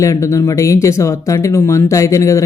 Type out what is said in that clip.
అంటుంది అనమాట. ఏం చేసావు అత్త అంటే, నువ్వు మందు తాగితేనే కదా.